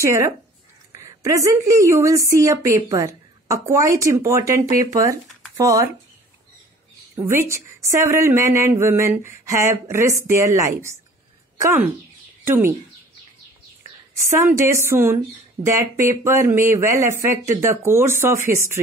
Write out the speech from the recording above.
Cheer up. Presently you will see a paper, a quite important paper for which several men and women have risked their lives. Come to me. Some day soon that paper may well affect the course of history.